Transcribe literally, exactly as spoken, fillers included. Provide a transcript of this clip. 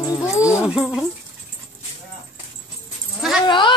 Boom!